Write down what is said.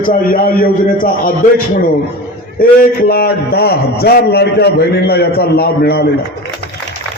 या योजनेचा अध्यक्ष म्हणून 1,10,000 लाडक्या बहिणींना याचा लाभ मिळालेला.